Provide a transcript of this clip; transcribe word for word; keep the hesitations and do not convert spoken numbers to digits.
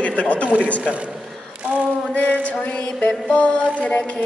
있다면 어떤 무대가 있을까요? 어, 오늘 저희 멤버들의